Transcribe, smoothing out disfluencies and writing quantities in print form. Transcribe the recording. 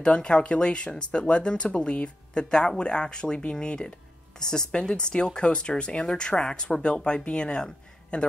Done calculations that led them to believe that that would actually be needed. The suspended steel coasters and their tracks were built by B&M, and their